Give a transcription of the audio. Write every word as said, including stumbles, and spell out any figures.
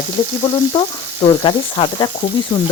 দিলে কি বলুন তো, তরকারির স্বাদটা খুবই সুন্দর।